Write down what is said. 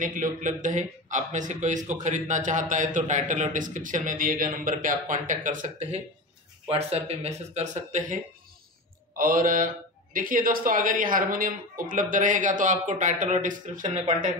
के लिए उपलब्ध है। आप में से कोई इसको खरीदना चाहता है तो टाइटल और डिस्क्रिप्शन में दिए गए नंबर पे आप कांटेक्ट कर सकते हैं, व्हाट्सएप पे मैसेज कर सकते हैं। और देखिए दोस्तों, अगर ये हारमोनियम उपलब्ध रहेगा तो आपको टाइटल और डिस्क्रिप्शन में कांटेक्ट।